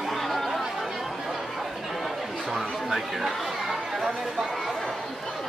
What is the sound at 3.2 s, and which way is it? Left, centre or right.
Chatter, centre.